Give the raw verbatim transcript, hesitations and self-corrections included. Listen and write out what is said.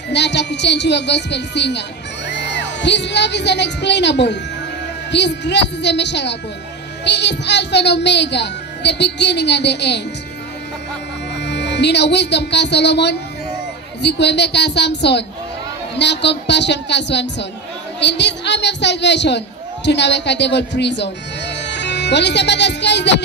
Na atakuchange uwe gospel singer. His love is unexplainable. His grace is immeasurable. He is Alpha and Omega, the beginning and the end. Nina wisdom ka Solomon, zikwembe ka Samson, na compassion ka Swanson. In this army of salvation, tunaweka devil prison. Walisema the sky is the